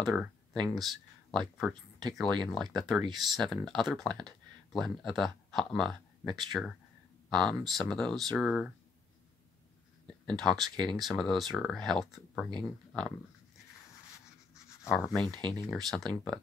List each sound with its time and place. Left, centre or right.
0.0 s speech: centre
10.0 s speech: centre
10.6 s speech: centre
11.1 s speech: centre
15.1 s speech: centre